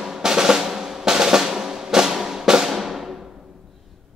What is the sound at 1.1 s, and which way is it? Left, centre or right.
Drum, right.